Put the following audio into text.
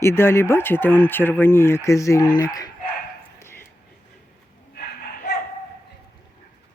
І далі, бачите, он червоніє кизильник.